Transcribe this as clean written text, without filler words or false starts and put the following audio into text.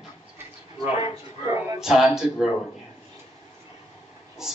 Time to grow again.